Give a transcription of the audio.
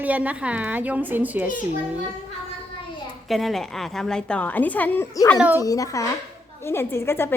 เรียนนะคะ 用心学习 กันนั่นแหละทำอะไรต่อ อันนี้ชั้น一年级นะคะ 一年级ก็จะเป็น